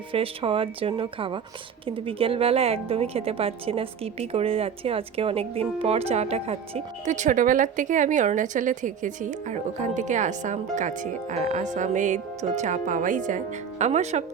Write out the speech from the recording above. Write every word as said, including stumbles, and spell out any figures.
Refresh হওয়ার জন্য খাওয়া, কিন্তু বিকেলবেলা একদমই খেতে পাচ্ছি না, স্কিপই করে যাচ্ছি। আজকে অনেক দিন পর চাটা খাচ্ছি। তো ছোটোবেলার থেকে আমি অরুণাচলে থেকেছি, আর ওখান থেকে আসাম কাছে, আর আসামে তো চা পাওয়াই যায়। আমার সব।